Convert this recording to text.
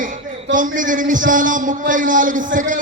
9 నిమిషాల 34 సెకండ్ల.